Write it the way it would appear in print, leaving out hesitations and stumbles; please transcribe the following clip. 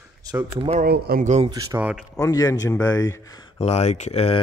So tomorrow I'm going to start on the engine bay, like.